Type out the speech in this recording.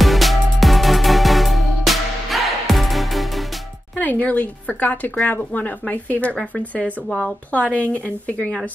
And I nearly forgot to grab one of my favorite references while plotting and figuring out a